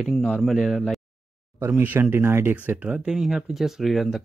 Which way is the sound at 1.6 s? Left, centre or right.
Right.